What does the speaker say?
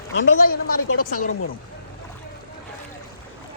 আমরা যাই এনে মারি কড়ক চা গরম গরম।